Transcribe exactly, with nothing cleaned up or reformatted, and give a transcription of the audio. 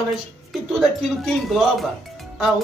E tudo aquilo que engloba a